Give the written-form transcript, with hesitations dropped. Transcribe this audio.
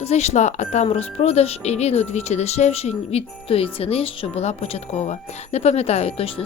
Зайшла, а там розпродаж, і він удвічі дешевший від тої ціни, що була початкова. Не пам'ятаю точно.